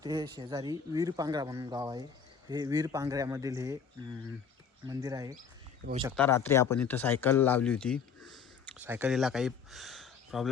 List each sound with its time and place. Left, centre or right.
0.0 s speech: centre
5.8 s speech: right
6.1 s speech: centre
8.3 s a sound: centre